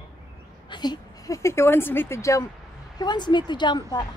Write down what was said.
He wants me to jump. He wants me to jump, but